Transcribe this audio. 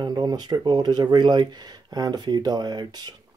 And on the stripboard is a relay and a few diodes.